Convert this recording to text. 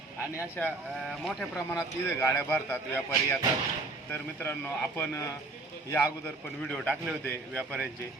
आणि अशा मोठ्या प्रमाणात इथे गाड्या भरतात, व्यापारी येतात. तर मित्रांनो, आपण या अगोदर पण व्हिडिओ टाकले होते व्यापाऱ्यांचे.